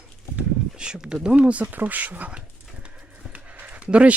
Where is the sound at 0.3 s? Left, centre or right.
Centre.